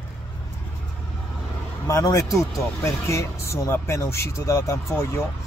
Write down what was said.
Ma non è tutto, perché sono appena uscito dalla Tanfoglio.